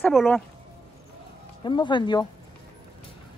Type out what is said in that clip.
Se voló. ¿Quién me ofendió?